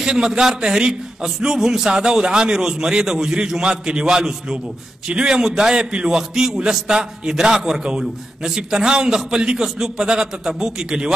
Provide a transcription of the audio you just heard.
خدمتګار تحریک اسلوب هم ساده او د عامې روزمرې د حجرې جومات کلیوال اسلوب و چې لویه مدعا یې پیلوختي ولس ته ادراک ورکول و. نصیب تنها هم د خپل لیک اسلوب په دغه تتبع کې کلیوال.